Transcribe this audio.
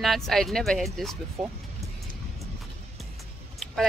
Nuts, I had never had this before, but